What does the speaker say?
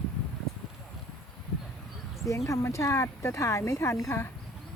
เสียงธรรมชาติจะถ่ายไม่ทันค่ะ